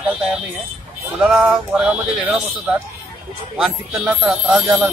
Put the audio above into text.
तयार नाही आहे. मुलाला वर्गामध्ये वेगळा बसवतात, मानसिक त्यांना त्रास द्यायला.